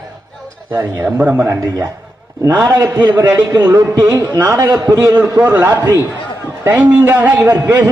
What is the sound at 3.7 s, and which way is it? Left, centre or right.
Speech, right.